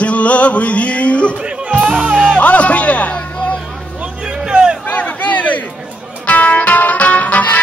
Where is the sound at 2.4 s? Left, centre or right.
Left.